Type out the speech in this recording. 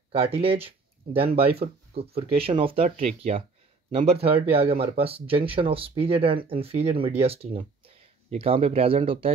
Cartilage, then bifurcation of the trachea. Number third पे आ गया हमारे पास junction of superior and inferior mediastinum. ये कहाँ पे प्रेजेंट होता है?